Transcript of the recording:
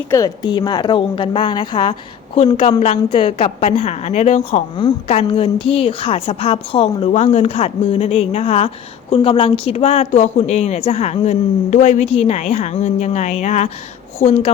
เกิดปีมะโรงกันบ้างนะคะ คุณกำลังเจอกับปัญหาในเรื่องของการเงินที่ขาดสภาพคล่องหรือว่าเงินขาดมือนั่นเองนะคะ คุณกำลังคิดว่าตัวคุณเองเนี่ยจะหาเงินด้วยวิธีไหนหาเงินยังไงนะคะ คุณก